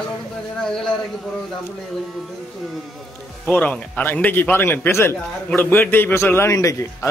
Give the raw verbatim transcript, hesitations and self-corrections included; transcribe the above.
ஏழரைக்கு போகிறது தான் பிள்ளைய வெளிப்பட்டு ஸ்கூலுக்கு போகிறோம். போறவங்க. ஆனா இன்றைக்கு பாருங்களேன் ஸ்பெஷல், உங்களோட பர்த்டே ஸ்பெஷல் தான் இன்றைக்கு.